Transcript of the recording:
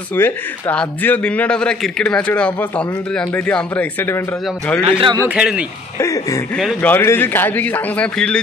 ହୁଏ। ତ ଆଜିର ଦିନଟା ପୁରା କ୍ରିକେଟ ମ୍ୟାଚ୍ ଗୋଟେ ହବ, ତମେ ଭିତରେ ଜାଣିଦେଇଥିବ। ଆମେ ପୁରା ଏକ୍ସାଇଟମେଣ୍ଟ ଅଛି। ଆମେ ଘରୁ ମୁଁ ଖେଳୁନି। ଘରୁ ଖାଇ ପିଇକି ସାଙ୍ଗେ ସାଙ୍ଗେ ଫିଲ୍ଡ।